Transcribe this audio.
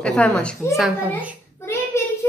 Efendim aşkım sen konuş. Buraya bir iki.